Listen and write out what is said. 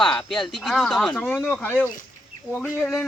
પહેલથી કીધું તમને. તમને ખાલી ઓગળી એટલે.